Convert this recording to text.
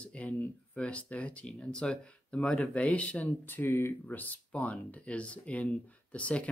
In verse 13. And so the motivation to respond is in the second